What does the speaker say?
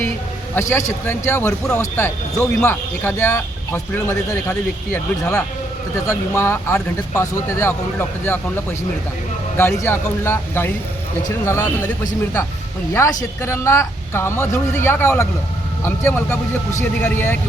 अशा शेतकऱ्यांच्या भरपूर अवस्था आहे. जो विमा एखाद्या हॉस्पिटलमध्ये जर एखादी व्यक्ती ॲडमिट झाला तर त्याचा विमा हा 8 घंट्यात पास होत, त्याच्या अकाउंटला, डॉक्टरच्या अकाउंटला पैसे मिळतात. गाडीच्या अकाउंटला गाडी ॲक्सिडेंट झाला तर लगेच पैसे मिळतात. पण या शेतकऱ्यांना कामं धरून इथे या गावं लागलं. आमचे मलकापूरचे कृषी अधिकारी आहे.